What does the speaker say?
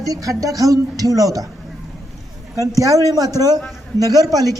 खड्डा खाऊन ठेवला होता, कारण त्यावेळी मात्र नगरपालिके.